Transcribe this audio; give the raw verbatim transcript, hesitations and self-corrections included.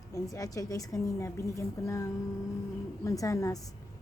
Yan si Acha guys kanina, binigyan ko ng mansanas.